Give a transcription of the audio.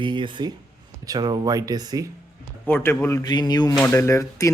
AC, এছাড়াও white AC, portable green you মডেলের 3।